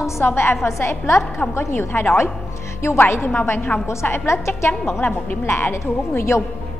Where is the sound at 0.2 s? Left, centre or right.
Left.